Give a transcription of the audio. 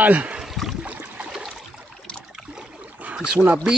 Es una